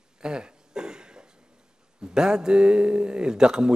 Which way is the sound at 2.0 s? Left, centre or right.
Centre.